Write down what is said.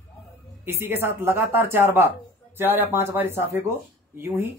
इसी के साथ लगातार 4 बार, 4 या 5 बार इस साफे को यूं ही।